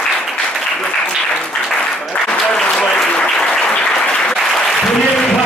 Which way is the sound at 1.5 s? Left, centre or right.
Centre.